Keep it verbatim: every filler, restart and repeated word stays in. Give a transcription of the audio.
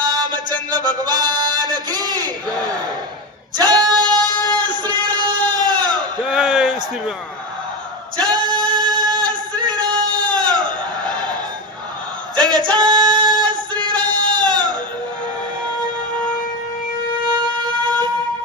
रामचंद्र भगवान की जय. श्रीराम. जय श्रीराम. जय श्रीराम. जय जय श्रीराम.